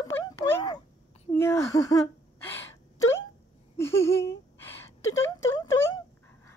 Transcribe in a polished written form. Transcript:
Boing, boing. Yeah. Doing. Doing, doing, doing.